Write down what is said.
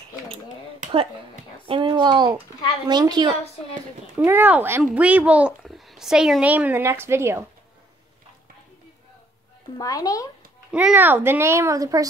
Put, and we will link you. No, and we will say your name in the next video. My name? No, the name of the person.